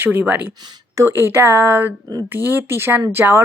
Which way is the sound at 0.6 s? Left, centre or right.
Right.